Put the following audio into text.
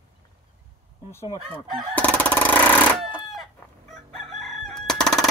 And it's so much more peaceful.